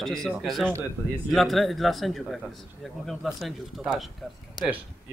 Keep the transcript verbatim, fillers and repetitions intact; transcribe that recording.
Są, są dla, tre, dla sędziów jak jest. Jak mówią dla sędziów, to Tak. też kartka. Też.